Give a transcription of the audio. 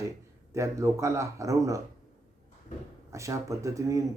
त्या लोकाला हरवणं अशा पद्धतीने.